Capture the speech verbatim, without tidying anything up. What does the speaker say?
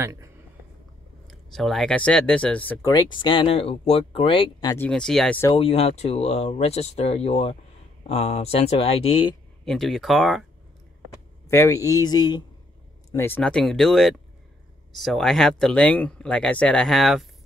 So like I said, this is a great scanner. It worked great. As you can see, I show you how to uh, register your uh, sensor I D into your car. Very easy. There's nothing to do it. So I have the link. Like I said, I have.